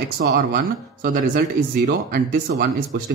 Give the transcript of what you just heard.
XOR 1, so the result is 0 and this 1 is pushed